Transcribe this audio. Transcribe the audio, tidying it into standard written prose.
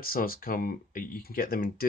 Stars come, you can get them in